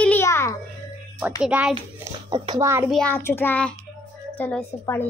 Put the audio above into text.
लिया है। और गाइस अखबार भी आ चुका है, चलो इसे पढ़।